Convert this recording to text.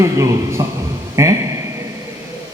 വെക്കുള്ളൂ.